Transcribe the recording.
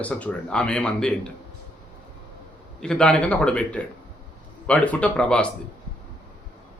చూడండి, ఆమె ఏమంది ఏంటని. ఇక దానికన్నా ఒకటి పెట్టాడు, వాడి ఫోటో ప్రభాస్ది.